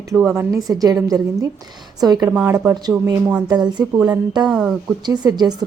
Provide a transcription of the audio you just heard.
అవన్నీ సెట్ చేయడం జరిగింది. సో ఇక్కడ మా ఆడపడుచు మేము అంతా కలిసి పూలంతా కుచ్చి సెట్ చేస్తున్నాం.